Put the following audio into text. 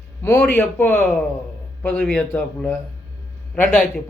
மோடி எப்போ பதவி ஏற்றாப்புல? 2000.